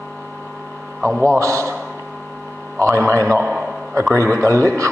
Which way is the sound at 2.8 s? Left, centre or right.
Right.